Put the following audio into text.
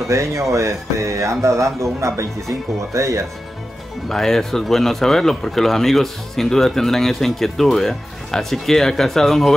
Ordeño anda dando unas 25 botellas. Va, eso es bueno saberlo porque los amigos sin duda tendrán esa inquietud, ¿verdad? Así que acá está don Jovel.